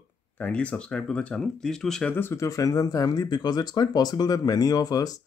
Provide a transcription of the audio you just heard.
Kindly subscribe to the channel. Please do share this with your friends and family, because it's quite possible that many of us